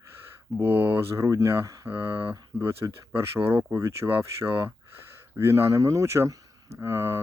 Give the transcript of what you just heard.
Бо з грудня 21-го року відчував, що війна неминуча.